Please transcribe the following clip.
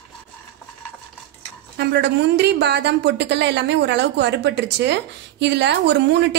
நம்மளோட முந்திரி, பாதாம், பொட்டுக்கல்ல எல்லாமே ஓரளவுக்கு வறுபட்டுருச்சு. இதில் ஒரு 3